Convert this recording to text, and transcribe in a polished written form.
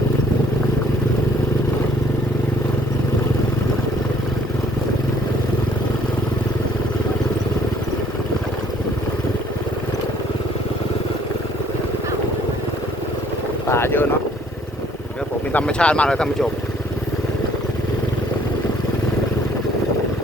ป่าเยอะเนาะ เดี๋ยวผมเป็นธรรมชาติมากเลยท่านผู้ชม